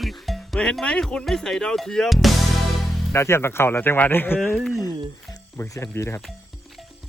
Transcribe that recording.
เห็นไหมคุณไม่ใส่ดาวเทียม ดาวเทียมต้องเข้าแล้วจังหวะนี้ เอ้ย เบิ่งเซียนบีนะครับ